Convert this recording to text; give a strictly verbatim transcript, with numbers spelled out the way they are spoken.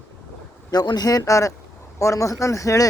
যখন সে তার কর্মস্থল ছেড়ে।